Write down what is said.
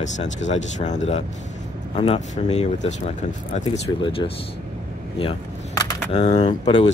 Cents because I just rounded up. I'm not familiar with this one. I think it's religious. Yeah. But it was.